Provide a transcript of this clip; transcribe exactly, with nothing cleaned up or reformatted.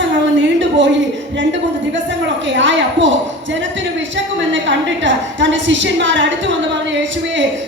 അങ്ങ് നീണ്ടുപോയി. രണ്ട് മൂന്ന് ദിവസങ്ങളൊക്കെ ആയപ്പോ ജനത്തിന് വിശക്കുമെന്ന് കണ്ടിട്ട് തന്റെ ശിഷ്യന്മാർ അടുത്തു വന്ന് പറഞ്ഞു, യേശുവേ.